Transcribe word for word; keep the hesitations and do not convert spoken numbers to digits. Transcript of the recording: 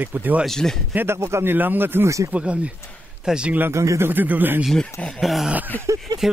보 대화 줄래 내 dakba kamni lamga thungo sekpa kamni ta jinglang kangge dok tin dum lan jile.